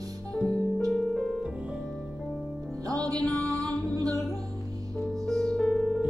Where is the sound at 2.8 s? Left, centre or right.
Right.